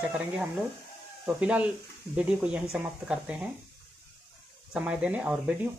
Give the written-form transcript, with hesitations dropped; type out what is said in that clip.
करेंगे हम लोग। तो फिलहाल वीडियो को यहीं समाप्त करते हैं। समय देने और वीडियो।